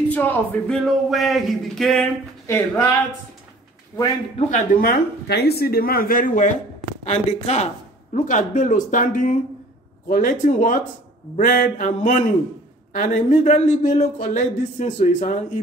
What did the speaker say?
Picture of a Bello where he became a rat. When look at the man, can you see the man very well? And the car. Look at Bello standing, collecting what? Bread and money. And immediately Bello collect this thing to his hand. He